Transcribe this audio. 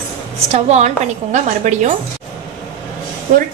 Stove on பண்ணிக்கோங்க. மறுபடியும் ஒரு